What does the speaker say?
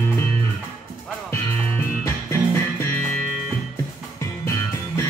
(no speech)